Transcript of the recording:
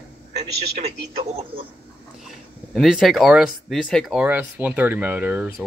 And it's just gonna eat the old one. And these take RS-130 motors.